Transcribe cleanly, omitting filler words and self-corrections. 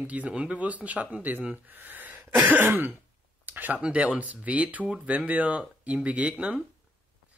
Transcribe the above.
Diesen unbewussten Schatten, diesen Schatten, der uns wehtut, wenn wir ihm begegnen.